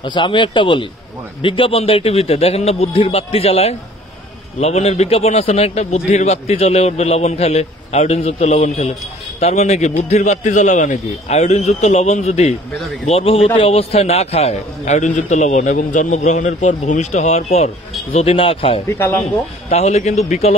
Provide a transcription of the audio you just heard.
আচ্ছা, আমি একটা বলি, বিজ্ঞাপন দেয় টিভিতে, দেখেন না বুদ্ধির বাতি জ্বালায়, লবণের বিজ্ঞাপন আছে না একটা, বুদ্ধির বাতি জ্বলে উঠবে লবণ খেলে, আয়োডিনযুক্ত লবণ খেলে। তার মানে কি বুদ্ধির বাতি জ্বলা মানে কি? আয়োডিনযুক্ত লবণ যদি গর্ভবতী অবস্থায় না খায় আয়োডিনযুক্ত লবণ, এবং জন্মগ্রহণের পর ভূমিষ্ঠ হওয়ার পর যদি না খায়, তাহলে কিন্তু বিকল।